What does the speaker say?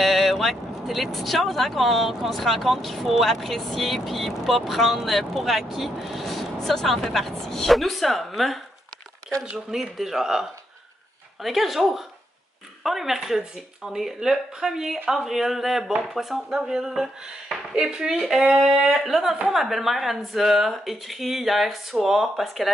Ouais, c'est les petites choses, hein, qu'on se rend compte qu'il faut apprécier puis pas prendre pour acquis. Ça, ça en fait partie. Nous sommes... Quelle journée déjà? On est quel jour? On est mercredi. On est le 1er avril. Bon poisson d'avril. Et puis, là, dans le fond, ma belle-mère, elle nous a écrit hier soir parce qu'elle